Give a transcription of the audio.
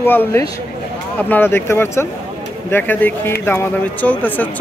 44 আপনারা দেখতে পাচ্ছেন, দেখা দেখি দামাদামি চলতেছে।